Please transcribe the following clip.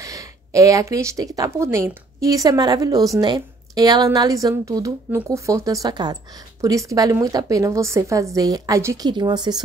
A cliente tem que estar por dentro. E isso é maravilhoso, né? E ela analisando tudo no conforto da sua casa. Por isso que vale muito a pena você adquirir uma assessoria.